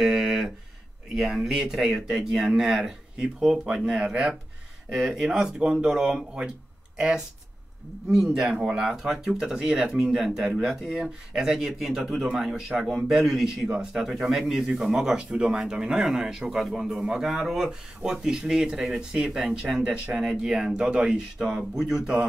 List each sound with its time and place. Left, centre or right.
0.0 s a sound: centre
1.1 s speech: centre
8.3 s speech: centre
8.5 s speech: centre
8.8 s speech: centre
21.4 s speech: centre